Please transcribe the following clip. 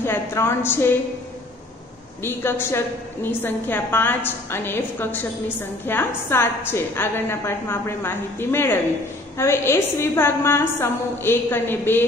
3 છે, ડી કક્ષકની સંખ્યા 5 અને એફ કક્ષકની સંખ્યા 7 છે. આગળના પાઠમાં આપણે માહિતી મેળવી. હવે એસ વિભાગમાં સમૂહ 1 અને 2.